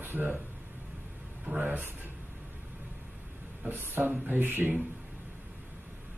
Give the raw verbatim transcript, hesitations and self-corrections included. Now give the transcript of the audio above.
The breast. But some patients.